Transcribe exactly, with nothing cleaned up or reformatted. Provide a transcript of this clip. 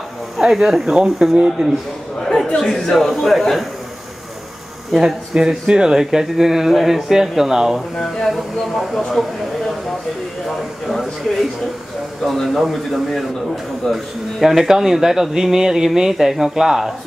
Hij heeft de grond gemeten. Precies dezelfde plek, hè? Ja, natuurlijk. Hij zit in een, in een cirkel nou. Ja, dat, dan mag ik wel stoppen met filmen als die uh, is geweest. Kan, en nou moet hij dan meer aan de overkant uitzien. Ja, maar dat kan niet, want hij heeft al drie meren gemeten. Hij is nou klaar.